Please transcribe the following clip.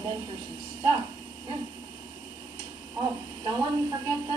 Adventures and stuff. Oh, don't let me forget this.